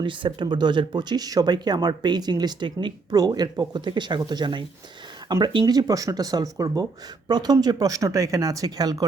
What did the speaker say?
19 September 2025। সবাইকে আমার page English technique pro এর পক্ষ থেকে স্বাগত জানাই। আমরা ইংরেজি প্রশ্নটা সলভ করব। প্রথম যে প্রশ্নটা এখানে আছে, খেয়াল।